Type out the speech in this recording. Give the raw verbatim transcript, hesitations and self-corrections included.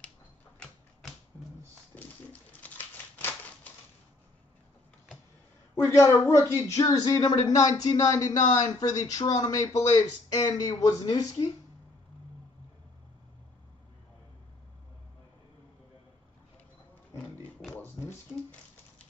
We've got a rookie jersey number to nineteen ninety-nine for the Toronto Maple Leafs, Andy Wozniewski. Andy Wozniewski.